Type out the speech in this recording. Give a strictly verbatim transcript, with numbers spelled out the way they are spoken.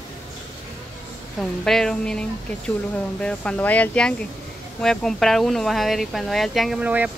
Sombreros, miren qué chulos los sombreros. Cuando vaya al tiangue voy a comprar uno, vas a ver, y cuando vaya al tiangue me lo voy a